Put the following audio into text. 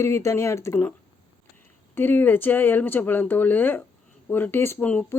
திருவி தனியாக எடுத்துக்கணும். திருவி வச்ச எலுமிச்சம்பழம் தோல், ஒரு டீஸ்பூன் உப்பு.